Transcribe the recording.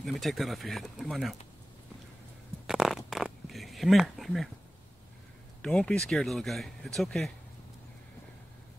Let me take that off your head. Come on now. Okay, come here, come here. Don't be scared, little guy. It's okay.